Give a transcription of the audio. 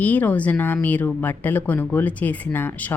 ఈ రోజున మీరు బట్టలు కొనుగోలు చేసిన.